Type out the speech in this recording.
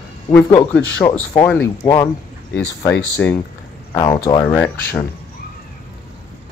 We've got a good shot as finally one is facing our direction.